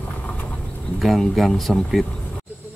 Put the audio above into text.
Gang-gang sempit.